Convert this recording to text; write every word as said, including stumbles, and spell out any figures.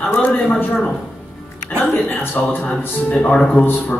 I wrote it in my journal. And I'm getting asked all the time to submit articles for